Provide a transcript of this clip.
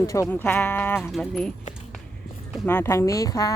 ชมค่ะ วันนี้ จะมาทางนี้ค่ะ